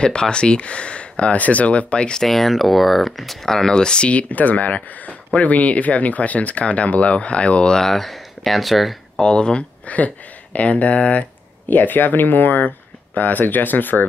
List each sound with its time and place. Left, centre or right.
0.0 s speech: left
2.2 s speech: centre; by 4.1 s left
4.1 s speech: left
7.7 s speech: centre
9.2 s speech: left
9.8 s speech: left
11.7 s speech: left